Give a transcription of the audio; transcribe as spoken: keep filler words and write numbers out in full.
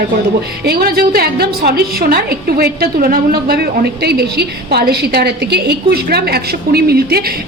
করে দেবো। এগুলো যেহেতু একদম সলিড সোনার, একটু ওয়েটটা তুলনামূলকভাবে অনেকটাই বেশি পার্লের সীতাহারের থেকে, একুশ গ্রাম একশো কুড়ি মিলিতে।